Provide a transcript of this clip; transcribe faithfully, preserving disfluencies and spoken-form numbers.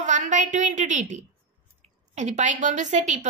One by two into dt. ఇది పైకి పంపిస్తే టీ.